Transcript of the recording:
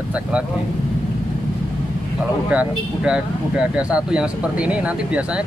Cek lagi. Kalau udah ada satu yang seperti ini, nanti biasanya.